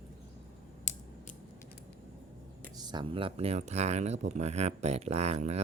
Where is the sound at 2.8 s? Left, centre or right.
Centre.